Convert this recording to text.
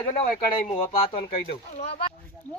જો ને હોય કણાઈ હું વપાતો ને કહી દઉં. લોબા.